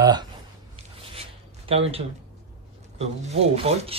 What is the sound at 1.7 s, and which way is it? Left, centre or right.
Speech, right.